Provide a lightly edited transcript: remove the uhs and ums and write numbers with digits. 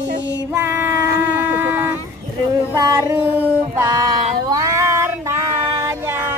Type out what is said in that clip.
Lima, rupa-rupa warnanya.